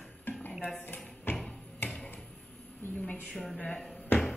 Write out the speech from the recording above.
And that's it. You make sure that.